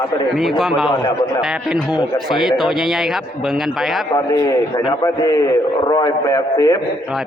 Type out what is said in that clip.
มีความเบา แต่เป็นหูบสีโตใหญ่ๆครับ เบิ่งกันไปครับ ตอนนี้ขยับมาที่ 180 ร้อย